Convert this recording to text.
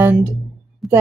And